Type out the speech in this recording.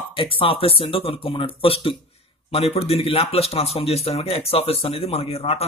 X of yes ఏందో కనుక్కోమన్నాడు. First మనం ఇప్పుడు దీనికి లాప్లాస్ ట్రాన్స్ఫార్మ్ చేస్తే కనుక X of yes అనేది మనకి రావటానికి.